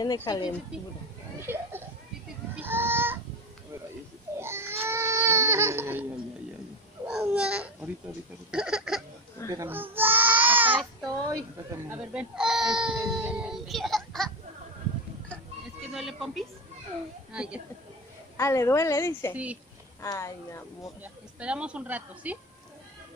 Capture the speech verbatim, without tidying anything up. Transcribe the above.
Tiene calentura. A ver, ahí está. Ay, ay, ay, ay, ay, ay. Ahorita, ahorita, ahorita. Espérame. Acá estoy. A ver, ven. Ven, ven, ven, ven, ven. ¿Es que duele, Pompis? Ah, ya. Ah, le duele, dice. Sí. Ay, mi amor. Ya. Esperamos un rato, ¿sí?